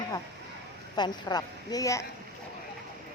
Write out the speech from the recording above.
ค่ะ แฟนคลับเยอะแยะ